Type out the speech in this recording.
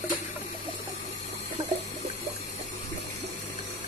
(no speech)